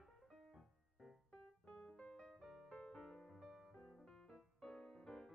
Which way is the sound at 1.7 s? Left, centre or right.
Left.